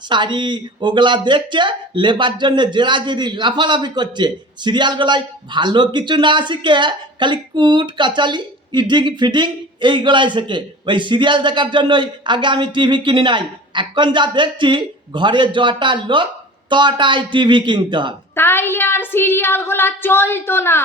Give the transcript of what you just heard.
শাড়ি ওগুলা দেখছে, লেবার জন্য জেরাজেরি লাফালাফি করছে। সিরিয়ালগুলাই ভালো কিছু না শিখে খালি কুট কাচালি ইডিং ফিডিং এইগুলাই শেখে। ওই সিরিয়াল দেখার জন্যই আগে আমি টিভি কিনি নাই, এখন যা দেখছি ঘরে যটা লোক তটাই টিভি কিনতে হবে। তাইলে আর সিরিয়াল গুলা চলতো না।